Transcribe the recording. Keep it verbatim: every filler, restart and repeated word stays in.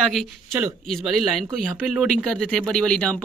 आ गई। चलो इस वाली लाइन को यहाँ पे लोडिंग कर देते हैं बड़ी वाली डंपर।